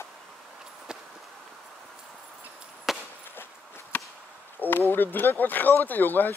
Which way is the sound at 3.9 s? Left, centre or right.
Left.